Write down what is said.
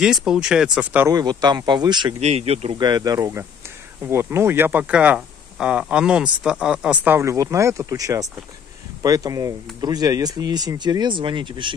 Здесь получается второй вот там повыше, где идет другая дорога. Вот, ну я пока анонс оставлю вот на этот участок. Поэтому, друзья, если есть интерес, звоните, пишите.